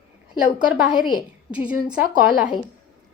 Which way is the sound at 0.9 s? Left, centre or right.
Centre.